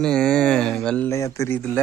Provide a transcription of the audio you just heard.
வெள்ளையா தெரியுதுல்ல.